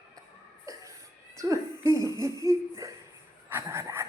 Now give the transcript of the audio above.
हाण, हाण, हाण.